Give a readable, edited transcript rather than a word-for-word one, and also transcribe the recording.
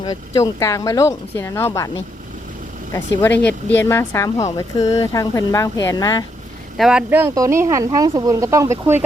จงกลางไปลงสินะเนาะบัดนี้ ก็สิบ่ได้เฮ็ดเดียนมาสามห้องไปคือทางเพิ่นวางแผนมาแต่ว่าเรื่องตัวนี้หันทางสบุญก็ต้องไปคุย